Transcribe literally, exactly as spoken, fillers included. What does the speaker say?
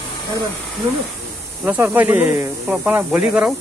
ल सर, कहिले भोलि गराउँ?